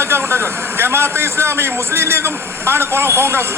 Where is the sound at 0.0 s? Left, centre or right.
Right.